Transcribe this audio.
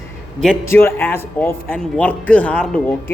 Get your ass off and work hard, okay?